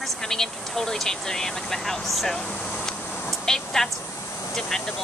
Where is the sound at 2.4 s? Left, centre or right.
Left.